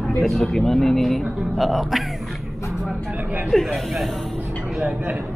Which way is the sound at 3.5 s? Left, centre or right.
Centre.